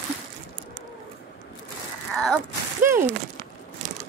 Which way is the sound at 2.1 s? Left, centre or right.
Centre.